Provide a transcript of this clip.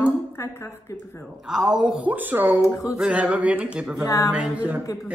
Kijk, ik krijg kippenvel. Oh, goed zo. We Goed zo. hebben weer een kippenvel momentje. Ja, we hebben weer een kippenvel.